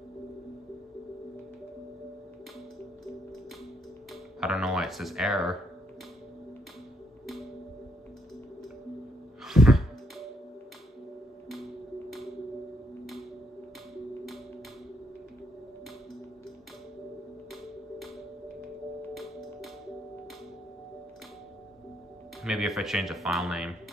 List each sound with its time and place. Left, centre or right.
4.1 s speech: centre
9.5 s music: centre
11.4 s music: centre
17.5 s music: centre
19.1 s music: centre
22.4 s speech: centre